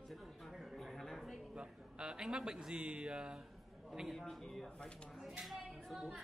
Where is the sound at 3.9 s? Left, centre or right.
Centre.